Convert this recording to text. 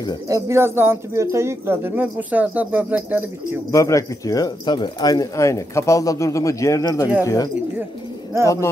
Biraz da antibiyotiğe yükledin mi bu sefer de böbrekleri bitiyor. Böbrek bitiyor. Tabii aynı. Kapalı da durdu mu ciğerler de bitiyor. Ciğerler gidiyor. Ne Ondan